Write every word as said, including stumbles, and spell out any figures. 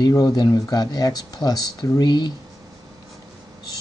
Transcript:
Zero, then we've got x plus three.